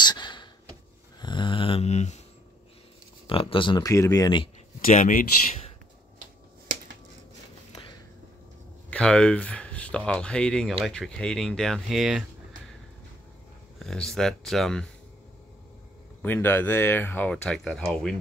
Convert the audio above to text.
But doesn't appear to be any damage. Cove style heating, electric heating down here. There's that window there. I would take that whole window.